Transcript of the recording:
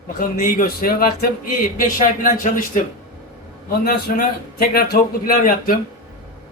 Bakalım neyi gösteriyor. Baktım iyi, 5 ay falan çalıştım. Ondan sonra tekrar tavuklu pilav yaptım.